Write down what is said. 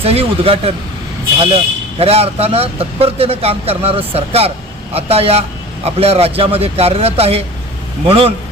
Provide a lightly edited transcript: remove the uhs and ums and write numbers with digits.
उद्घाटन झालं. खऱ्या अर्थानं तत्परतेनं काम करणारं सरकार आता या आपल्या राज्यामध्ये कार्यरत आहे. म्हणून.